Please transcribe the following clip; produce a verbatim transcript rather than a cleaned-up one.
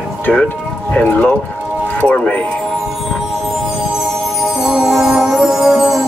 Do it in love for me.